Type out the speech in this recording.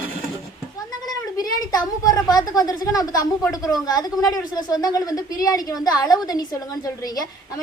சொந்தங்களே, நம்ம பிரியாணி தம்மு போடுற பதத்துக்கு வந்துருச்சுங்க. நம்ம தம்மு போட்டுக்கிறோங்க. அதுக்கு முன்னாடி ஒரு சில சொந்தங்கள் வந்து பிரியாணிக்கு வந்து அளவு தண்ணி சொல்லுங்கன்னு சொல்றீங்க. நம்ம